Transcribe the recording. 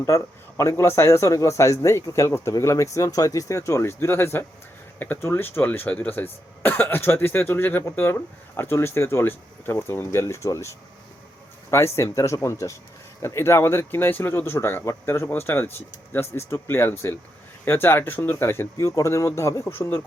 অনেকগুলো সাইজ আছে, অনেকগুলো সাইজ নেই, একটু খেয়াল করতে হবে। এগুলো ম্যাক্সিমাম 36 থেকে 44, দুইটা সাইজ হয়, একটা 40 44 হয়, দুইটা সাইজ। 36 থেকে 40 একটা পড়তে পারবেন, আর 40 থেকে 44 একটা পড়তে পারবেন, 42 44। প্রাইস সেম 1350, কারণ এটা আমাদের কিনাই ছিল 1400 টাকা, বাট 1350 টাকা দিচ্ছি, just stock clearance sale. এটা হচ্ছে আরেকটা সুন্দর কালেকশন, পিওর কটনের মধ্যে হবে, খুব সুন্দর।